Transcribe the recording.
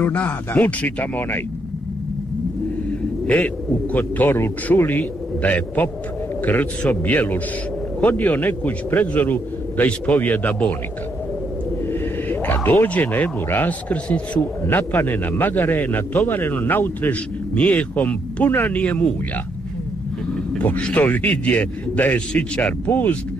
Nada. Muči tamo onaj. E, u Kotoru čuli da je pop Krco Bjeluš hodio nekuć pred zoru da ispovijeda Bonika. Kad dođe na jednu raskrsnicu, napane na magare natovareno nautreš mijehom puna nije mulja. Pošto vidje da je šićar pust,